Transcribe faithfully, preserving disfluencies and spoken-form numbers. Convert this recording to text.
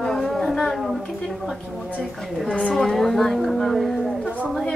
ただ、抜けてる方が気持ちいいかっていうとそうではないから、ちょっとその辺。